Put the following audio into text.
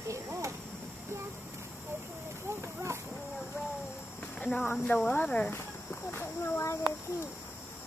Get wet. Yes, I can get wet in the rain. No, on the water. Get in the water too.